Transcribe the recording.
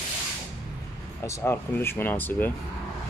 أسعار كلش مناسبة.